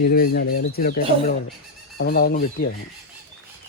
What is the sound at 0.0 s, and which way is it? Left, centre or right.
Speech, left.